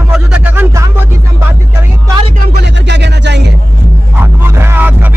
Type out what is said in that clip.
मौजूद है गगन काम्बोज जी से हम बातचीत करेंगे, कार्यक्रम को लेकर क्या कहना चाहेंगे? अद्भुत है आज का।